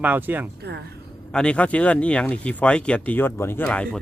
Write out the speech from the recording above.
บ่าวเชียง ค่ะ อันนี้เขาสิเอิ้นอีหยังนี่ขี้ฝอยเกียรติยศบ่นี่คือหลายโพด